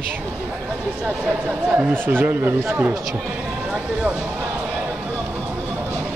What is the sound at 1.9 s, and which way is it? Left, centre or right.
Speech, right.